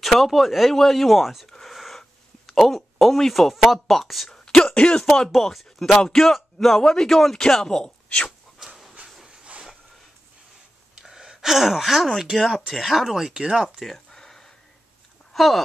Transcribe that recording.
Teleport anywhere you want. Oh, only for $5. Here's $5. Now let me go in the catapult. How do I get up there? How do I get up there? Hello.